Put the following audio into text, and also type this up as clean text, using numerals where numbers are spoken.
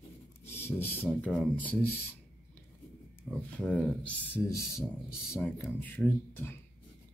646, on fait 658.